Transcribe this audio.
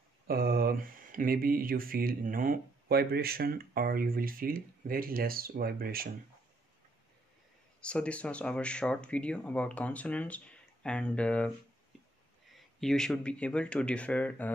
Maybe you feel no vibration or you will feel very less vibration. So this was our short video about consonants, and you should be able to differ.